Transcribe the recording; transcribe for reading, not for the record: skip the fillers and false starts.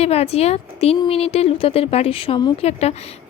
বাজিয়া 3 মিনিটে লুতাদের বাড়ির সম্মুখে একটা